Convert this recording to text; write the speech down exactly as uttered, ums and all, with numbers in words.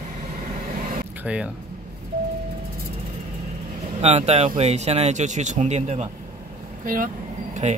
可以了。那待会现在就去充电，对吧？可以吗？可以。